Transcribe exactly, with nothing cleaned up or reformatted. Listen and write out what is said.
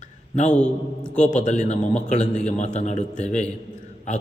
ನಾವು ಕೋಪದಲ್ಲಿ ನಮ್ಮ ಮಕ್ಕಳೊಂದಿಗೆ ಮಾತನಾಡುತ್ತೇವೆ. ಆ.